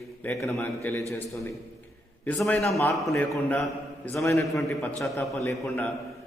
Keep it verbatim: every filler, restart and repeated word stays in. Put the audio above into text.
లేఖనం మనకు తెలియజేస్తుంది. నిజమైన మార్పు లేకుండా, నిజమైనటువంటి పశ్చాత్తాపం లేకుండా.